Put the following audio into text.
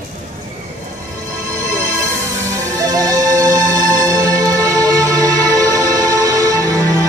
(no speech)